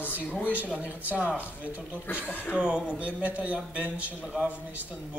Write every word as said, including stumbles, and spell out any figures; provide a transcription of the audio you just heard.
הזיהוי של הנרצח ותולדות משפחתו, הוא באמת היה בן של רב מאיסטנבול.